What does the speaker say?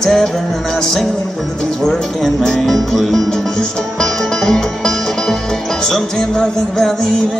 Tavern and I sing a little bit of these working man blues. Sometimes I think about leaving.